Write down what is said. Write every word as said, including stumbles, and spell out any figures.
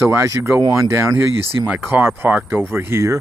So as you go on down here, you see my car parked over here.